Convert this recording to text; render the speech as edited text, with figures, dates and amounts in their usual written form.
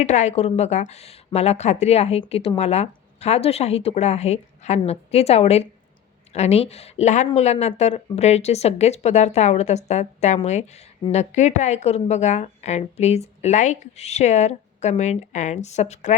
Try करून बघा. मला खात्री आहे की तुम्हाला हा जो शाही तुकडा आहे हा नक्कीच आवडेल. आणि लहान मुलांना तर ब्रेडचे सगळेच पदार्थ आवडत असतात, त्यामुळे नक्की ट्राय करून बघा. And please like, share, comment and subscribe.